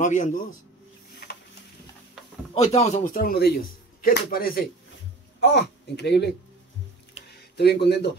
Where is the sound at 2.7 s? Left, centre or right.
Left.